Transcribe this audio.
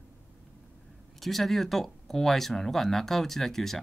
厩舎でいうと好相性なのが中内田厩舎。